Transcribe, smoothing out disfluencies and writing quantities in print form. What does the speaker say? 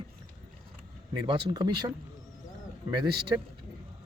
Nirbachon commission, magistrate.